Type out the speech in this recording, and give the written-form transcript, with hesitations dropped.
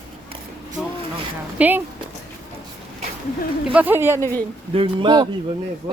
ลูกน้องชาย พิงกินบ่ทุเรียนนี่พิง ดึงมาพี่เบิ่งนี่.